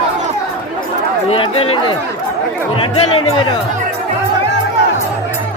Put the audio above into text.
మీరు అడ్డలేండి, మీరు అడ్డలేండి మీరు.